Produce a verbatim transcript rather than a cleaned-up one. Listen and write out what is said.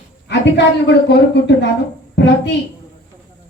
అధికారులు కూడా కోరుకుంటున్నాను, ప్రతి.